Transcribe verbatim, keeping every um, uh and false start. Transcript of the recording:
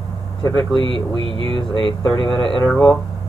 Typically, we use a thirty minute interval.